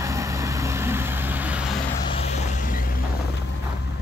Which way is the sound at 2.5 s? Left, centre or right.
Left.